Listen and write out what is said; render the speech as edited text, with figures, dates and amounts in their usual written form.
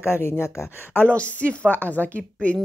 Regnaka. Alors Sifa azalaki.